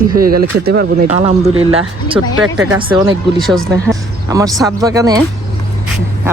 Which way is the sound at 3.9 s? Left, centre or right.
Centre.